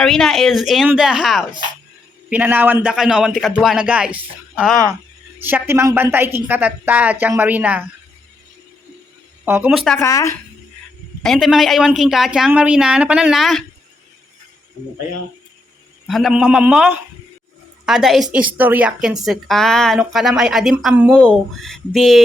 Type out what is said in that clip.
Marina is in the house. Pinanawan da kano, awan ti kaduana, guys. Siak ti mangbantay kenka tatta, Tiang Marina. Oh, kumusta ka? Ayan ti mangay-aywan kenka, Tiang Marina, napanan na? Ano kaya? Hanam mamam mo? Adda is-istorya ken sik-a. No kanam ay adim ammo di